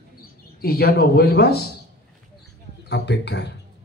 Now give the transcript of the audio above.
Y ya no vuelvas a pecar.